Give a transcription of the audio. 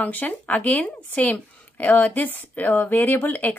Function again same, this variable x.